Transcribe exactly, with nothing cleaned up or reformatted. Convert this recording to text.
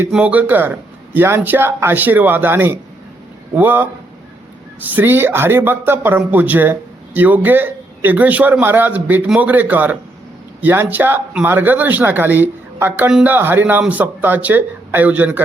बेटमोगरेकर यांच्या आशीर्वादाने व श्री हरिभक्त परमपूज्य योगे योगेश्वर महाराज बेटमोगरेकर यांच्या मार्गदर्शनाखाली अखंड हरिनाम सप्ताहाचे आयोजन.